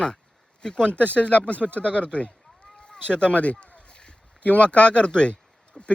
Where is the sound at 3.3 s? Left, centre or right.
Left.